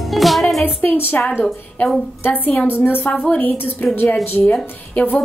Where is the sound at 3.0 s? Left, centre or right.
Left.